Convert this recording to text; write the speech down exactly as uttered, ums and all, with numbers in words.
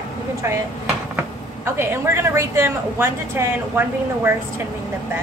You can try it. Okay, and we're gonna rate them one to ten, one being the worst, ten being the best.